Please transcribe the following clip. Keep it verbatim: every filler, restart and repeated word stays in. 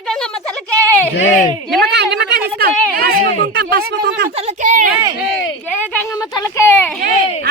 గంగమ్మ తలకే. నిమ్మకాయ, నిమ్మకాయ తీసుకో. పసుపు కుంకుమ, పసుపు కుంకుమ. తలకే. జయ గంగమ్మ తలకే.